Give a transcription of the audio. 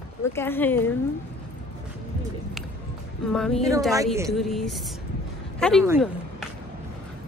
Look at him. Mommy and daddy duties. How do you know?